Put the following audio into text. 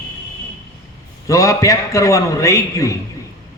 જો આ પેક કરવાનું રહી ગયું.